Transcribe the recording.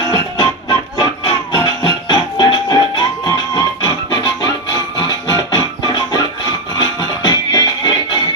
(no speech)